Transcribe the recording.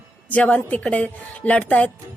जवान तिकडे लढतायत.